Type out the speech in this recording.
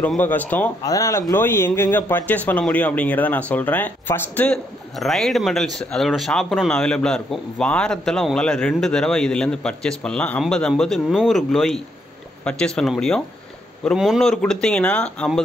ரொம்ப கஷ்டம். அதனால் க்ளோயி எங்கெங்கே பர்ச்சேஸ் பண்ண முடியும் அப்படிங்கிறத நான் சொல்கிறேன். First ride medals, அதோட ஷாப்பும் ஒன்று அவைலபிளாக இருக்கும். வாரத்தில் உங்களால் 2 தடவை இதுலேருந்து பர்ச்சேஸ் பண்ணலாம். 50 50 100 க்ளோயி பர்ச்சேஸ் பண்ண முடியும். ஒரு 300 கொடுத்தீங்கன்னா 50.